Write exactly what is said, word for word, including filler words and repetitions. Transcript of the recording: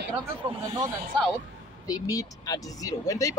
Gravity from the north and south, they meet at zero. When they